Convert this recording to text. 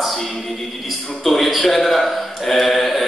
Di istruttori eccetera.